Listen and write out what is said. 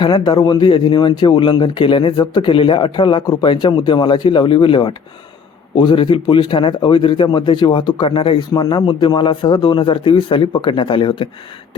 ठाण्यात दारूबंदी अधिनियमांचे उल्लंघन केल्याने जप्त केलेल्या 18 लाख रुपयांच्या मुद्देमालाची लावली विल्हेवाट. ओझर येथील पोलीस ठाण्यात अवैधरित्या मद्याची वाहतूक करणाऱ्या इसमांना मुद्देमालासह 2023 साली पकडण्यात आले होते.